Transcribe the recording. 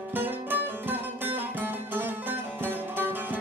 (no speech)